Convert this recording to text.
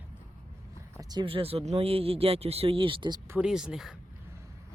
А ці вже з одної їдять, усе їжте по різних.